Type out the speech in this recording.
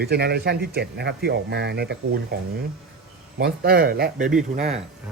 รือ generation ที่ 7 นะครับ ที่ออกมาในตระกูลของ Monster และ Baby Tuna